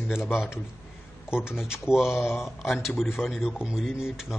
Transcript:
In the laboratory. Kwa tunachukua antibody fulani iliyoko mwilini tuna.